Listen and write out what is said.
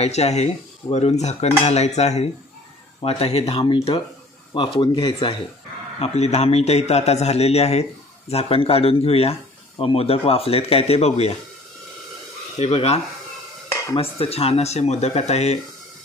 आहे, वरून झाकण घालायचं आहे व आता हे 10 मिनिटं वाफवून घ्यायचं आहे. आपली 10 मिनिटं इथं आता झालेली आहेत. झाकण काढून घेऊया व मोदक वाफलेत काय ते बघूया. हे बघा, मस्त छान असे मोदक आता हे.